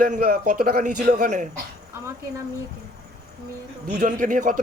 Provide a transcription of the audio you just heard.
কত টাকা নিয়েছিল ওখানে? আমাকে না মেয়েকে? মেয়ে তো। দুজনকে নিয়ে কত?